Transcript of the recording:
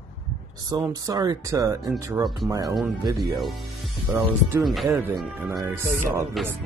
So I'm sorry to interrupt my own video, but I was doing editing and I saw this.